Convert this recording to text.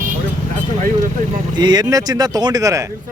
ಅವ್ರಿಗೆ national highway ಅಂತ ಇದು ಮಾಡ್ಬಿಡ್ತಾರೆ. ಈ NH ಇಂದ ತಗೊಂಡಿದ್ದಾರೆ.